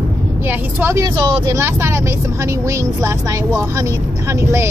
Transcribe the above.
Yeah, he's 12 years old, and last night I made some honey wings last night. Well, honey legs.